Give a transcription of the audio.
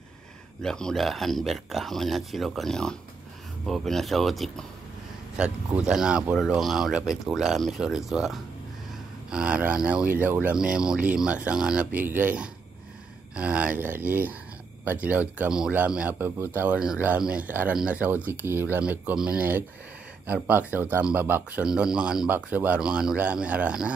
Mudah-mudahan berkah ma nian sidokan i on. Bope na saotik. Sakuta na podo dong au dapet ulame soritua. Harana uida ulamemu lima sanga na piga i. Jadi patidaon hamu ulame, apa pe hutaon ulame, harana saotik i ulamekon menek. Terpaksa utamba bakso ndon, mangan bakso baru mangan ulame harana.